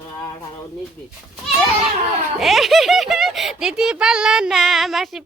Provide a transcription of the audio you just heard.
18, 19, 20। দিতে পারল না মাসি।